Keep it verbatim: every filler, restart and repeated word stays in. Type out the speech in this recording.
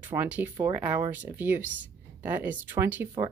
twenty-four hours of use. That is twenty-four.